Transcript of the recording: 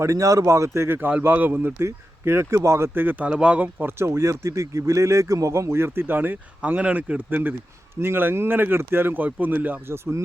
പടിഞ്ഞാറ് ഭാഗത്തേക്ക് കാൽഭാഗം വന്നിട്ട് കിഴക്ക് ഭാഗത്തേക്ക് തലഭാഗം കുറച്ച് ഉയർത്തിയിട്ട് കിബിലയിലേക്ക് മുഖം ഉയർത്തിയിട്ടാണ് അങ്ങനെയാണ് കെടുത്തേണ്ടത്. നിങ്ങൾ എങ്ങനെ കെടുത്തിയാലും കുഴപ്പമൊന്നുമില്ല. പക്ഷേ.